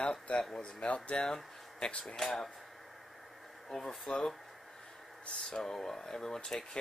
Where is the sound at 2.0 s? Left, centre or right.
Centre.